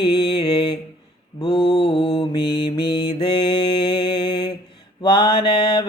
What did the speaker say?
കീഴെ ഭൂമി മീതേ. വാനവ.